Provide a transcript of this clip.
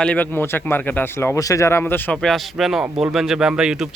মালিবাগ মৌচাক মার্কেটে আসলে অবশ্যই যারা আমাদের শপে আসবেন বলবেন যে আমরা ইউটিউব।